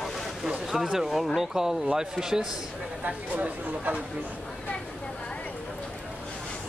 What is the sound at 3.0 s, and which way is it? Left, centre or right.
Speech, right.